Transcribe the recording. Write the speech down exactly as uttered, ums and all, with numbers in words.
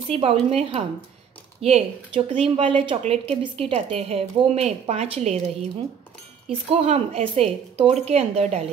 इसी बाउल में हम ये जो क्रीम वाले चॉकलेट के बिस्किट आते हैं वो मैं पाँच ले रही हूँ। इसको हम ऐसे तोड़ के अंदर डालें।